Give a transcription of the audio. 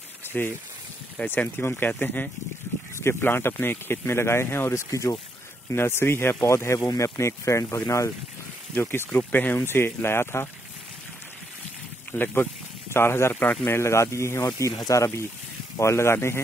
जिसे क्राइसेंथेमम कहते हैं, उसके प्लांट अपने खेत में लगाए हैं। और इसकी जो नर्सरी है, पौध है, वो मैं अपने एक फ्रेंड भगनाल जो कि इस ग्रुप पे हैं उनसे लाया था। लगभग 4000 प्लांट मैंने लगा दिए हैं और 3000 अभी और लगाने हैं।